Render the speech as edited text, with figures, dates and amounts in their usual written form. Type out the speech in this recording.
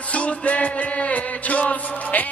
Sus derechos.